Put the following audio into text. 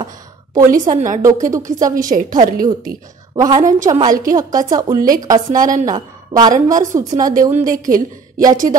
पोलिसांना डोकेदुखीचा विषय ठरली होती. वाहनांच्या मालकी हक्काचा उल्लेख असणाऱ्यांना वारंवार सूचना देऊन देखील याची.